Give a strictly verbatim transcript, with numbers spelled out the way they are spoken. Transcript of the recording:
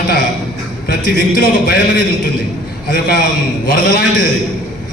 ప్రతి వ్యక్తిలో ఒక భయం అనేది ఉంటుంది. అది ఒక వరద లాంటిది అది.